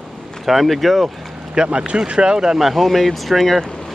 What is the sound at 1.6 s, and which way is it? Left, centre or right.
Speech, right.